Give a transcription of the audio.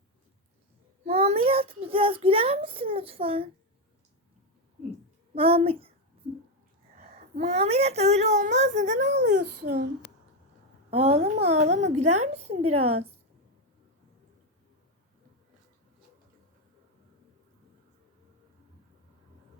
Marmelat, biraz güler misin lütfen? Marmelat. Marmelat öyle olmaz. Neden ağlıyorsun? Ağlama ağlama, güler misin biraz?